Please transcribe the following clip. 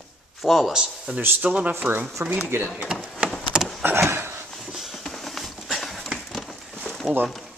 Flawless. And there's still enough room for me to get in here. Hold on.